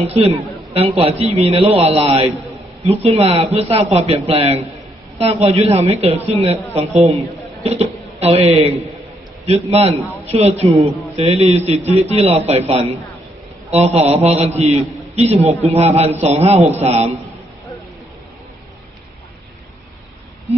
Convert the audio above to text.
ขึ้นดังกว่าที่มีในโลกออนไลน์ ลุกขึ้นมาเพื่อสร้างความเปลี่ยนแปลง สร้างความยุติธรรมให้เกิดขึ้นในสังคมด้วยตัวเราเอง ยึดมั่นเชิดชูเสรีสิทธิที่เราใฝ่ฝัน ปขพอกันที 26 กุมภาพันธ์ 2563